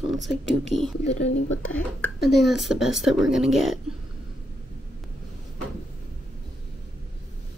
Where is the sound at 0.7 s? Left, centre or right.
Left.